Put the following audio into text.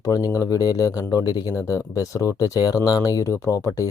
ഇപ്പോൾ നിങ്ങൾ വീഡിയോയിൽ കണ്ടുകൊണ്ടിരിക്കുന്നത്. ബസ് റൂട്ട് ചേർന്നാണ് ഈ ഒരു പ്രോപ്പർട്ടി.